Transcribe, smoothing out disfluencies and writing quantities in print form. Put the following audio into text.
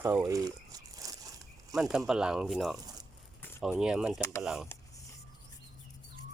เขาไอ้ มันสำปะหลังพี่น้อง เอาเนี่ยมันสำปะหลัง